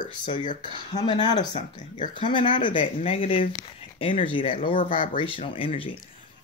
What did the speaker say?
So you're coming out of something. You're coming out of that negative energy, that lower vibrational energy.